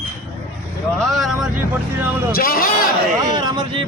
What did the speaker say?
Johar అమర్జీ Potti Sriramulu. Johar అమర్జీ.